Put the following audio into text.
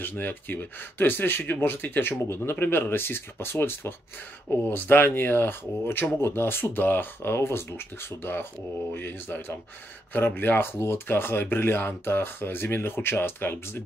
Активы. То есть речь может идти о чем угодно. Например, о российских посольствах, о зданиях, о чем угодно, о судах, о воздушных судах, о, я не знаю, там, кораблях, лодках, бриллиантах, земельных участках,